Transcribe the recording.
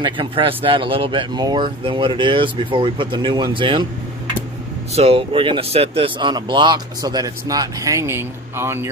Going to compress that a little bit more than what it is before we put the new ones in. So we're going to set this on a block so that it's not hanging on your